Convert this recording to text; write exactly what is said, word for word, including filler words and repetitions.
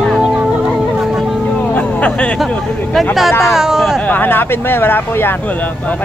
Nagtatao. Pahanapin mo yan, wala po yan. Wala pa.